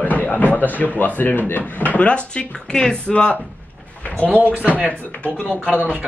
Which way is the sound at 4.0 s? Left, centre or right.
Left.